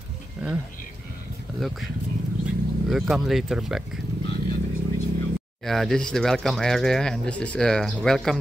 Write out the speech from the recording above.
Look, we'll come later back. Yeah, this is the welcome area, and this is a welcome.